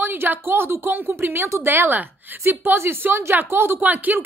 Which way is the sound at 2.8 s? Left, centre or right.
Right.